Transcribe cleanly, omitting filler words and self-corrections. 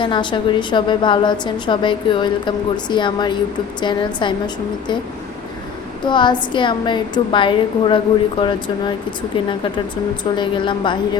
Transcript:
আশা করি সবাই ভালো আছেন। সবাইকে welcome করছি আমার ইউটিউব চ্যানেল সাইমা সুমিতে। তো আজকে আমরা একটু বাইরে ঘোরাঘুরি করার জন্য আর কিছু কেনাকাটার জন্য চলে গেলাম বাহিরে।